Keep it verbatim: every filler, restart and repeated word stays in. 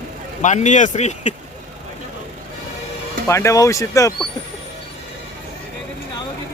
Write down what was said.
माननीय श्री पांड्याभाऊ शीतप.